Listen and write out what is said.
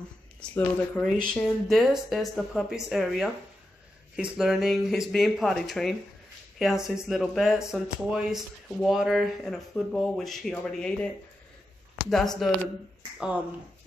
This little decoration. This is the puppy's area. He's learning, he's being potty trained. He has his little bed, some toys, water, and a football, which he already ate it. That's the